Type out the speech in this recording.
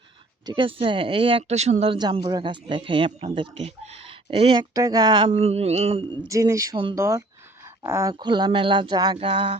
ঠিক আছে, এই একটা সুন্দর জাম্বুরা গাছ দেখাই আপনাদেরকে। এই একটা জিনিস সুন্দর, খোলামেলা জায়গা।